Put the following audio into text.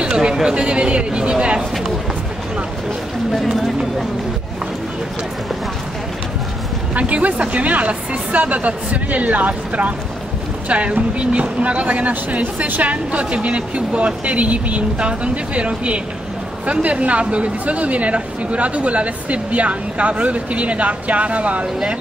Quello che potete vedere di diverso, aspetta un attimo. Anche questa più o meno ha la stessa datazione dell'altra, cioè quindi una cosa che nasce nel Seicento e che viene più volte ridipinta, tant'è vero che San Bernardo, che di solito viene raffigurato con la veste bianca proprio perché viene da Chiaravalle,